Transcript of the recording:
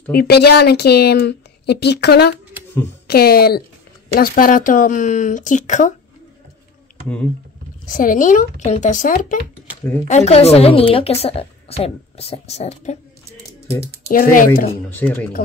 Viperione che è piccola, che l'ha sparato Chicco. Serenino, che è un serpe. Sì. Ancora Serenino che serpe. Sì. Il retro. Serenino, Serenino.